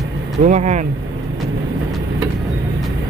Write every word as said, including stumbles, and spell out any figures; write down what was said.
Rumahan.